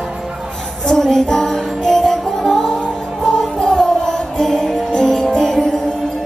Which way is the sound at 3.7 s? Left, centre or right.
Centre.